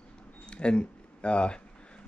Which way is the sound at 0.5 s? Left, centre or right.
Left.